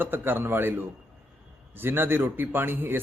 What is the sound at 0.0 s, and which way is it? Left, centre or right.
Speech, right.